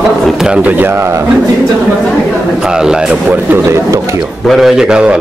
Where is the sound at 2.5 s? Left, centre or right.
Centre.